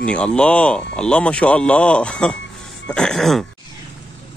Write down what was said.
الله الله ما شاء الله.